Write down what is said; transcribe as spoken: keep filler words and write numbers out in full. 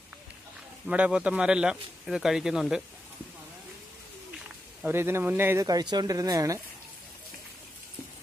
നമ്മുടെ പോത്തന്മാരെല്ലാം ഇത് കഴിക്കുന്നുണ്ട്. അവരിതിന് മുന്നേ ഇത് കഴിച്ചുകൊണ്ടിരുന്നതാണ്.